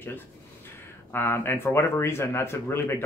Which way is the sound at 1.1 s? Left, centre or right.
Left.